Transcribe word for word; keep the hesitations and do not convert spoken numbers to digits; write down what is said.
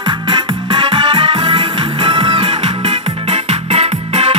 (no speech)